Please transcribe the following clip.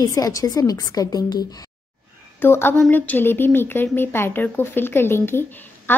इसे अच्छे से मिक्स कर देंगे। तो अब हम लोग जलेबी मेकर में बैटर को फिल कर लेंगे। आप।